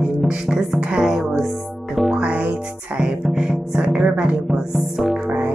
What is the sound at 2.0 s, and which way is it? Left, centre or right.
Music, centre.